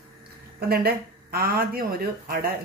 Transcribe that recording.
അപ്പം തന്നെ ആദ്യം ഒരു അട.